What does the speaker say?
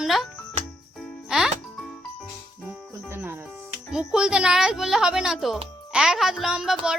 আমরা? হ্যাঁ, মুখ খুলতে নারাজ। মুখ খুলতে নারাজ বললে হবে না তো। এক হাত লম্বা বড়।